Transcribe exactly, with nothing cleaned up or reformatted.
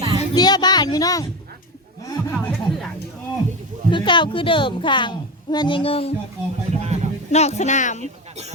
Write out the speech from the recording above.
เสียบ้านพี่น้อง คือเก่าคือเดิมข้างเงินยังเงิง นอกสนาม